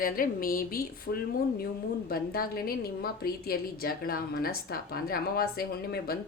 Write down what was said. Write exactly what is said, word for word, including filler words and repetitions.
ಅಂದರೆ maybe full moon, new moon ಬಂದಾಗ್ಲೇ ನಿಮ್ಮ ಪ್ರೀತಿಯಲ್ಲಿ ಜಗಳ, ಮನಸ್ತಾಪ, ಅಂದರೆ ಅಮಾವಾಸ್ಯೆ ಹುಣ್ಣಿಮೆ ಬಂತು.